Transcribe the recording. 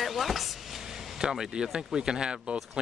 It was. Tell me, do you think we can have both clean